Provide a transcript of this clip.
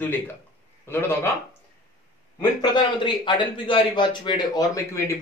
തൂലിക. ഒന്നുകൂടെ നോക്കാം. മുൻ പ്രധാനമന്ത്രി അടൽ ബിഹാരി വാജ്പേയിയുടെ ഓർമ്മയ്ക്ക് വേണ്ടി.